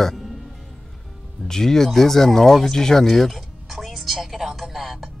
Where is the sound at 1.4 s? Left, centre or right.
Centre.